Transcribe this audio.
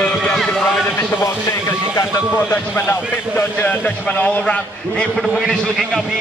Belgian rider, Mr. Wout Segers, he got the four Dutchman now, fifth Dutchman all around. Here for the wheel is looking up.